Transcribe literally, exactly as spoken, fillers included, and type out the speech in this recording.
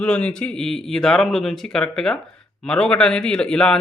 నుంచి ఈ ఈ దారంలో నుంచి కరెక్ట్గా మరొకటి అనేది ఇలా ఇలా.